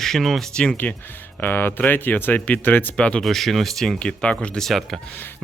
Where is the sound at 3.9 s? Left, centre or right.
Left.